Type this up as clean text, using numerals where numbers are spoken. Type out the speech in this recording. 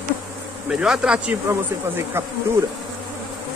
Melhor atrativo para você fazer captura.